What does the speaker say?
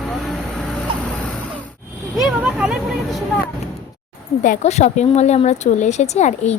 দেখো শপিং মলে আমরা চলে এসেছি, আর এই